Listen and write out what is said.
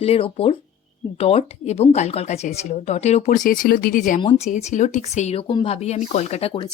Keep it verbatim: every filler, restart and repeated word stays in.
ওপর ডট এবং গালকলকা চেয়েছিল। ডটের ওপর চেয়েছিল, দিদি যেমন চেয়েছিল ঠিক সেই রকমভাবেই আমি কলকাটা করেছি।